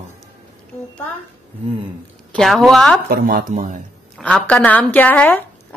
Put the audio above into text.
क्या हो आप? परमात्मा है। आपका नाम क्या है?